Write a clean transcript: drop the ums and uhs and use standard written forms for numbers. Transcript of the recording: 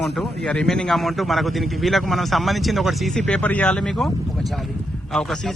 Amount, ఇక remaining amount మనకు దీనికి వీళ్ళకు మనం సంబంధించింది ఒకటి సీసీ పేపర్ ఇవ్వాలి మీకు, ఒక చావి. ఒక సీసీ.